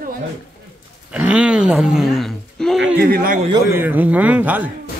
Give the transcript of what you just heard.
Aquí sí la hago yo, miren, con sal.